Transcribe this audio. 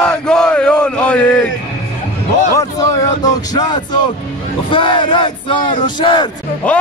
Lángoljon a jég! Harcoljatok, srácok, a Ferencvárosért!